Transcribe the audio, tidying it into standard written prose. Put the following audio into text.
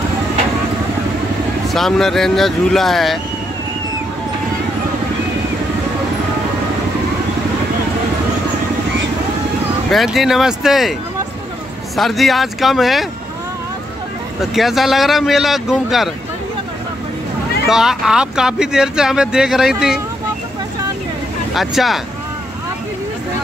सामने रेंजर झूला है। बहन जी नमस्ते। सर्दी आज कम है तो कैसा लग रहा है मेला घूमकर? तो आप काफी देर से हमें देख रही थी। अच्छा।